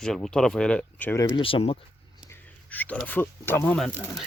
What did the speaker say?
Güzel. Bu tarafa hele çevirebilirsem bak. Şu tarafı tamamen.